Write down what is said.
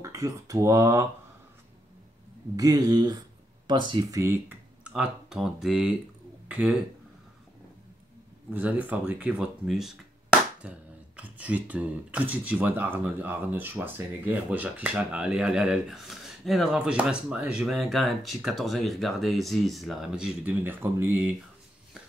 Cure-toi, guérir pacifique. Attendez que vous allez fabriquer votre muscle. Tout de suite, tu vois Arnold Schwarzenegger, voit Jackie Chan, allez, allez, allez. Et la dernière fois, j'ai vu un gars, un petit 14 ans, il regardait Ziz, là. Il m'a dit, je vais devenir comme lui.